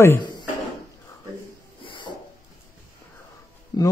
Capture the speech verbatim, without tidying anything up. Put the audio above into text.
Oi.